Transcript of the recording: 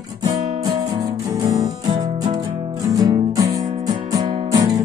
(no speech)